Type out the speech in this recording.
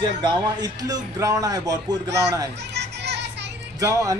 गांवां इतलो ग्रावंड आहाय, भरपूर ग्रावंड आहाय जावं. आनी.